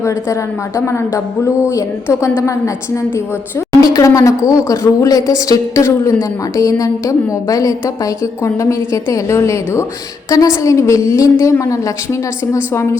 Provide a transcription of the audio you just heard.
పెడతారనమాట. మనం డబ్బులు ఎంతో కొంత మనకు నచ్చినంత ఇవ్వచ్చు. అండ్ ఇక్కడ మనకు ఒక రూల్ అయితే స్ట్రిక్ట్ రూల్ ఉందన్నమాట. ఏంటంటే మొబైల్ అయితే పైకి కొండ మీదకి అయితే ఎలో లేదు. కానీ అసలు నేను వెళ్ళిందే మన లక్ష్మీ నరసింహస్వామిని.